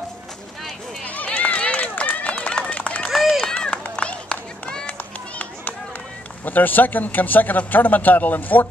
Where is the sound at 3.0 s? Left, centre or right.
Centre.